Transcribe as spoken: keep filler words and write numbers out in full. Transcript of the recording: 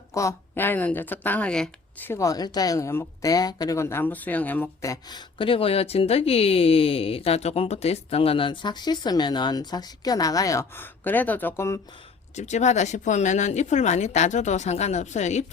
고 이 아이는 이제 적당하게 치고 일자형 애목대, 그리고 나무 수형 애목대, 그리고 요 진드기가 조금 붙어 있었던 거는 싹 씻으면은 싹 씻겨 나가요. 그래도 조금 찝찝하다 싶으면은 잎을 많이 따줘도 상관없어요. 잎.